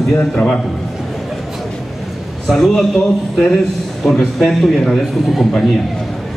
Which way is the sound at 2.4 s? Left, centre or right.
Centre.